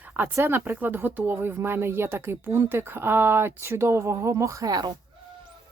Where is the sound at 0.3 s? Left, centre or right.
Right.